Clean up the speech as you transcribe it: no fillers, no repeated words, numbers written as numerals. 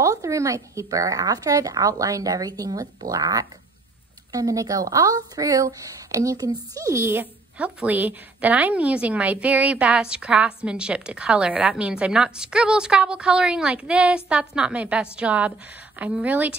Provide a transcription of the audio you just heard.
All through my paper, after I've outlined everything with black, I'm gonna go all through, and you can see, hopefully, that I'm using my very best craftsmanship to color. That means I'm not scribble, scrabble coloring like this. That's not my best job. I'm really